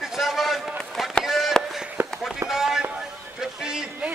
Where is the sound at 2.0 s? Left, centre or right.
Right.